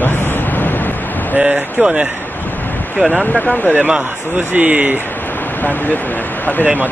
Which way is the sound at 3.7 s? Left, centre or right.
Centre.